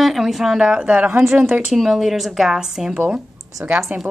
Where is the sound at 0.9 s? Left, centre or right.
Right.